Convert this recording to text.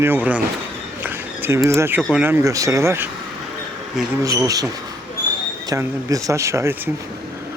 Buranın. Temizliğe çok önem gösteriyorlar. Bilginiz olsun. Kendim bizzat şahitim.